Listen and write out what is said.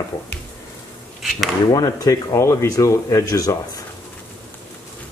Now you want to take all of these little edges off.